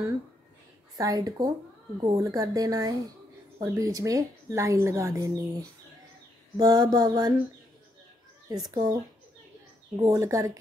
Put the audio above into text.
Side को गोल कर देना है और बीच में लाइन लगा देनी है। ब भवन, इसको गोल करके।